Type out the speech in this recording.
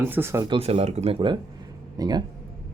Friends circles எல்லாருக்குமே கூட நீங்கள்.